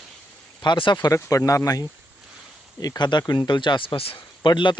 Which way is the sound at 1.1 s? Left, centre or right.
Left.